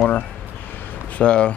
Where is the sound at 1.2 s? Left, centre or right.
Centre.